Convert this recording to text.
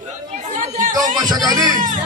Então, Machagali.